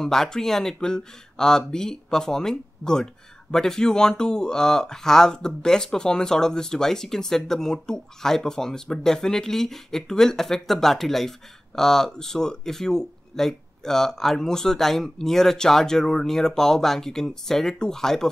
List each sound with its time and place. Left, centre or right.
0.0 s speech: centre